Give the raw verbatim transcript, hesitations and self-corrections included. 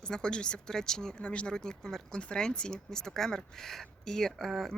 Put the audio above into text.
Знаходжуся в Туреччині на міжнародній конференції, місто Кемер. І е,